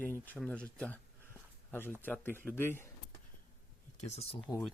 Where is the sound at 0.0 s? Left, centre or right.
Centre.